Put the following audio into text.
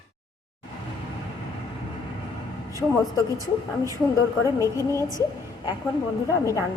সমস্ত কিছু আমি সুন্দর করে মেখে নিয়েছি। এখন বন্ধুরা আমি রান্না